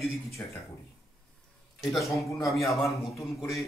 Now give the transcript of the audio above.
যদি কিছু একটা করি, এটা সম্পূর্ণ আমি আমার মতন করে।